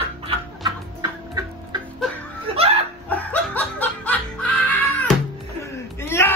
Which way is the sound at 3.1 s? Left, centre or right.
Centre.